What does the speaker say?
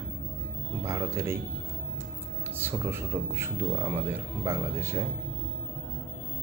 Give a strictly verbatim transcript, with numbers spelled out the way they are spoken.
ভারতের এই ছোট ছোট শুধু আমাদের বাংলাদেশে।